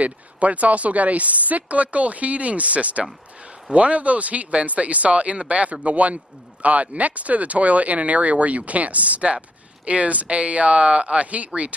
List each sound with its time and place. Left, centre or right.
0.0 s speech: right